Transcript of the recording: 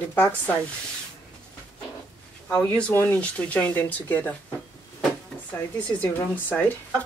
The back side, I'll use 1 inch to join them together. Side, this is the wrong side.